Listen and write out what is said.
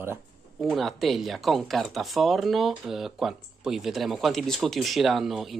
Una teglia con carta forno, qua poi vedremo quanti biscotti usciranno in